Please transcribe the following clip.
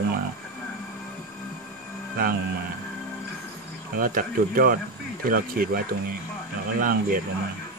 มา ล่างลงมา แล้วก็จากจุดยอดที่เราขีดไว้ตรงนี้เราก็ล่างเบียดลงมา